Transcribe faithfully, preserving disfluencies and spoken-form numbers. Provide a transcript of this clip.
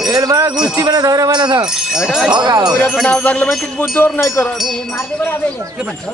गोष्टी मला धैर्य मला. नाव चांगलं माहिती, जोर नाही करत.